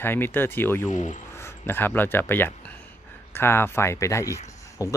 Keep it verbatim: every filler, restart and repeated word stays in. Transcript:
ช้มิเตอร์ ที โอ ยู นะครับ เราจะประหยัด ค่าไฟไปได้อีก ผมก็